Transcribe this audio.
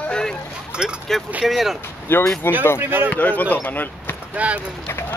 ¿Qué vieron? Yo vi punto. Yo vi punto, Manuel.